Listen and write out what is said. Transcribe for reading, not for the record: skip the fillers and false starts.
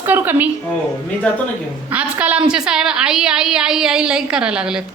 करू का मी? हो, मी जातो ना घेऊन. आजकाल आमचे साहेब आई आई आई आई लई करायला लागलेत.